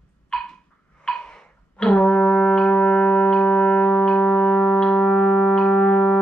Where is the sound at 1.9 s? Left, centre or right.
Left.